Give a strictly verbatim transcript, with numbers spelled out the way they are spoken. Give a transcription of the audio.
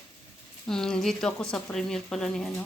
Mm, dito ako sa premiere pala ni ano.